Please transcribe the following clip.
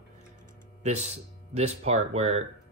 This part where